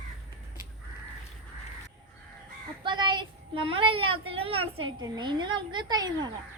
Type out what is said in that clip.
അപ്പൊ ഗൈസ്, നമ്മളെല്ലാത്തിലും നിറച്ചിട്ടുണ്ട്. ഇനി നമുക്ക് തൈ നടാം.